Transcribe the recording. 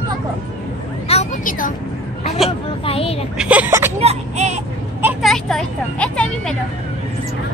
Poco. Ah, un poquito. Ah, no puedo caer. No, esto. Este es mi pelo.